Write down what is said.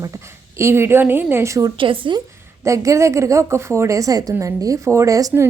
ఈ వీడియోని నేను షూట్ చేసి దగ్గర దగ్గరగా ఒక 4 డేస్ అవుతుందండి. 4 డేస్ నుంచి.